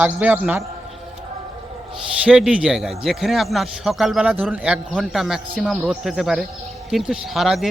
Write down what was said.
লাগবে আপনার শেডি জায়গায়, যেখানে আপনার সকালবেলা ধরুন 1 ঘন্টা ম্যাক্সিমাম রোদ পেতে পারে, কিন্তু সারাদিন।